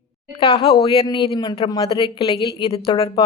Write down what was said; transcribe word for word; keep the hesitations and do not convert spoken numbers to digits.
இதற்காக உயர்நீதிமன்ற மதுரை கிளையில் இது தொடர்பாக.